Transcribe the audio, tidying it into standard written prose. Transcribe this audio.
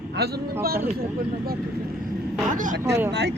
अजून मी हो का? बारीक आहे, पण बाकी होय. नाही.